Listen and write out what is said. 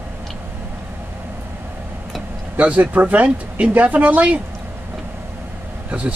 Does it prevent indefinitely? Does it